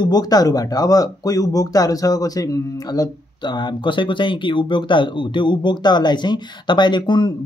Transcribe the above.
उपभोक्ताहरूबाट अब कोही उपभोक्ताहरू छ, कसै ल कसैको चाहिँ कि उपभोक्ता, त्यो उपभोक्तालाई चाहिँ तपाईँले कुन।